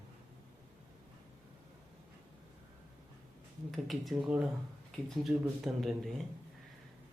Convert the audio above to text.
ఇంకా కిచెన్ కూడా, కిచెన్ చూపెడతాను రండి.